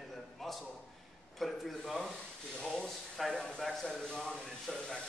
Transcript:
The muscle, put it through the bone, through the holes, tied it on the back side of the bone, and then sewed it back.